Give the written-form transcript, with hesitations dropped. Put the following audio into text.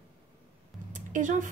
Et j'en.